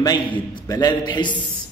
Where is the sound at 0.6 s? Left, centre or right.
Left.